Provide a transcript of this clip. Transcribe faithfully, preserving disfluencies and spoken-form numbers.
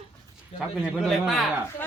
จับขึ้นให้เพิ่นเบิ่งว่า